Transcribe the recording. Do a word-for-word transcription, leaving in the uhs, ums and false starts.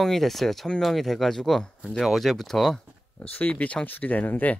명이 됐어요. 천 명이 돼가지고 이제 어제부터 수입이 창출이 되는데.